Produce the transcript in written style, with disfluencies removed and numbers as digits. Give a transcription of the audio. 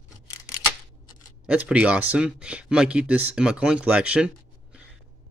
That's pretty awesome. I might keep this in my coin collection.